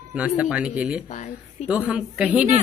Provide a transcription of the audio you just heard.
नाश्ता पानी के लिए। तो हम कहीं भी।